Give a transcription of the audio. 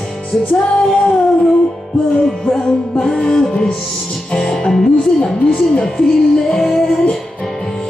So tie a rope around my wrist. I'm losing the feeling.